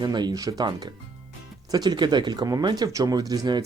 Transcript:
На інші танки. Це тільки декілька моментів, в чому відрізняється.